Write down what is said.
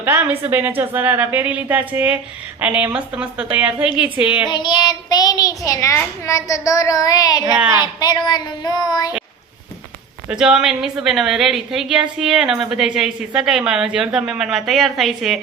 કા મીસુબેને જો સરારા પહેરી લીધા છે અને મસ્ત મસ્ત તૈયાર થઈ ગઈ છે. ઘડિયાળ પહેરી છે ને હાથમાં તો દોરો હોય એટલે કાંઈ પહેરવાનું ન હોય. તો જો અમે ને મીસુબેન હવે રેડી થઈ ગયા છીએ અને અમે બધા જઈએ છીએ સગાઈમાં. હજી અડધા મહેમાનમાં તૈયાર થાય છે.